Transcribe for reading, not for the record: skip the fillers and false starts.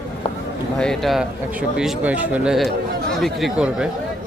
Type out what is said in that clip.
ভাই এটা 120-22 হলে বিক্রি করবে।